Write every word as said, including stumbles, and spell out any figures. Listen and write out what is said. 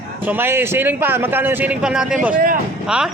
So may ceiling pa. Magkano yung ceiling pan natin, boss? Ha?